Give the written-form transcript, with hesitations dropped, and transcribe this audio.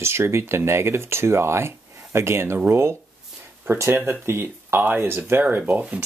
Distribute the negative 2i. Again, the rule, pretend that the I is a variable.